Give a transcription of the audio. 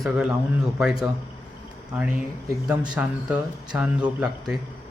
सगळं लावून झोपायचं आणि एकदम शांत छान झोप लागते.